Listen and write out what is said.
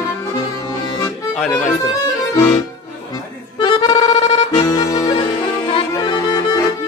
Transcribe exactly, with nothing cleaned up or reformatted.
Ajde, majstore.